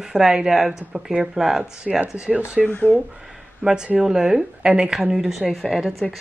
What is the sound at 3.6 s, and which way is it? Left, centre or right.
Speech, centre.